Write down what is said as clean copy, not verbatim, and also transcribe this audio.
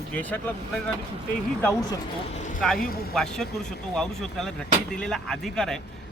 देशातला कुठलाही नागरिक कुठेही जाऊ शकतो, काही भाष्य करू शकतो, वावरू शकतो, त्याला घटनेत दिलेला अधिकार आहे.